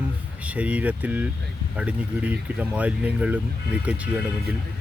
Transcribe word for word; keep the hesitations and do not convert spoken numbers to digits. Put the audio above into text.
ശരീരത്തിൽ അടിഞ്ഞുകൂടിയിരിക്കുന്ന മാലിന്യങ്ങളും നീക്കം ചെയ്യണമെങ്കിൽ.